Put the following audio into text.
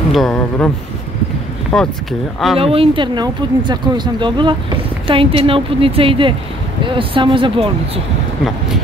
Dobro. Ocki, I ovo je interna uputnica koju sam dobila. Ta interna uputnica ide samo za bolnicu. Da.